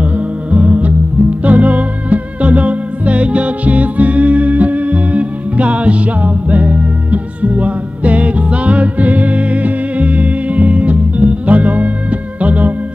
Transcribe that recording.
Ton nom, Seigneur Jésus, qu'à jamais soit exalté. Ton nom, ton nom.